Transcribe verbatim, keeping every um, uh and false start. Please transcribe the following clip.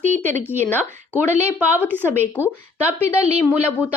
ತೆರಿಗೆಯನ್ನ ಕೂಡಲೇ ಪಾವತಿಸಬೇಕು. ತಪ್ಪಿದಲ್ಲಿ ಮೂಲಭೂತ.